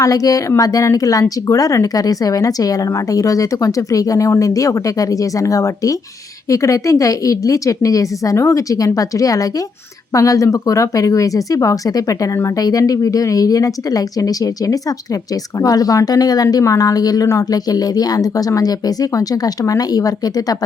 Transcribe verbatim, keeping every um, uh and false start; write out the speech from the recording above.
అలాగే మధ్యాహ్నానికి లంచ్కి కూడా రెండు కర్రీస్ ఏవైనా చేయాలన్నమాట. ఈరోజు అయితే కొంచెం ఫ్రీగానే ఉండింది, ఒకటే కర్రీ చేశాను కాబట్టి. ఇక్కడైతే ఇంకా ఇడ్లీ చట్నీ చేసేసాను, చికెన్ పచ్చడి, అలాగే బంగాళదుంప కూర, పెరుగు వేసేసి బాక్స్ అయితే పెట్టాను అనమాట. ఇదండి వీడియో. వీడియో నచ్చితే లైక్ చేయండి, షేర్ చేయండి, సబ్స్క్రైబ్ చేసుకోండి. వాళ్ళు బాగుంటేనే కదండి మా నాలుగేళ్ళు నోట్లోకి వెళ్ళేది. అందుకోసం అని చెప్పేసి కొంచెం కష్టమైన ఈ వర్క్ అయితే తప్ప.